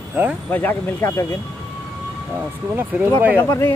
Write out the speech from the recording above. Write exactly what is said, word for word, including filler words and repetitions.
हाँ? मैं जाके मिल के आता एक दिन। हाँ, उसको बोला फिरोज भाई। नंबर नहीं है।